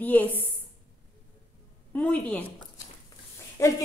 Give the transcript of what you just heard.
10. Muy bien. El que